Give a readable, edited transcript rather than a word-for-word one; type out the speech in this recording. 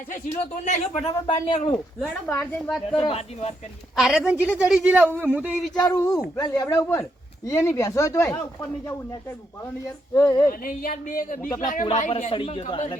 છે શીલો તોડ નાખ્યો, ફટાફટ બહાર નીકળો. લડો, બહાર જઈને વાત કરો. બાજીની વાત કરીએ. અરે તને ચીલે ચડી જીલા, હું તો એ વિચારું હું પેલા લેબડા ઉપર એની ભેંસો તોય. ઉપર નહીં જવું, નેચે ઉપાડો ને યાર. અને યાર બે હું તો પેલા પૂળા પર જ ચડી ગયો તો હાલ.